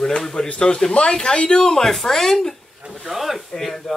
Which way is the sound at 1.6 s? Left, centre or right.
Centre.